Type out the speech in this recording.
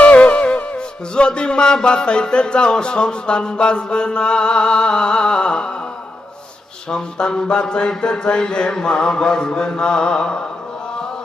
যদি মা বাঁচাইতে চাও সন্তান বাঁচবে না, সন্তান বাঁচাইতে চাইলে মা বাঁচবে না।